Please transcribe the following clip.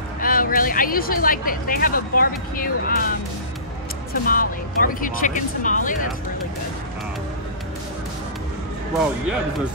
Oh, really? I usually like that they have a barbecue tamale, barbecue chicken tamale. That's really good. Well, yeah, because.